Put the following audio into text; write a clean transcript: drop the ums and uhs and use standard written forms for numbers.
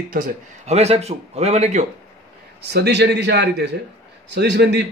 થશે. હવે સાહેબ શું? હવે મને કહો, સદિશ એની દિશા આ રીતે છે, સદિશ.